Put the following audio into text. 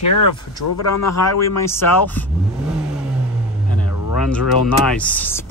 Care of. Drove it on the highway myself, and it runs real nice.